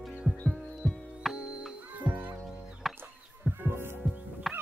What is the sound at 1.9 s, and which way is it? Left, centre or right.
Music, right.